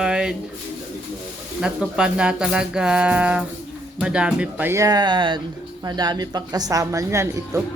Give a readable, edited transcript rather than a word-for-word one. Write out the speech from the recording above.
Natupad na talaga. Madami pa yan. Madami pang kasama niyan. Ito.